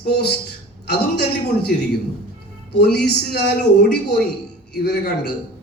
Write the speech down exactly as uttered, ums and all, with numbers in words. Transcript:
Post അതും തല്ലി പൊളിച്ചിരിക്കുന്നു. പോലീസുകാർ ഓടിപ്പോയി ഇവരെ കണ്ട്.